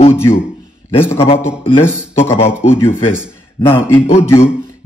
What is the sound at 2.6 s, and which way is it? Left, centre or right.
A man's voice, centre.